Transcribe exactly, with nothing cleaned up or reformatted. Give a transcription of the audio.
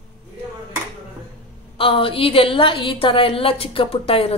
ಇದೆಲ್ಲ ಈ ತರ ಎಲ್ಲ ಚಿಕ್ಕ ಪುಟ್ಟ ಇರುತ್ತೆ.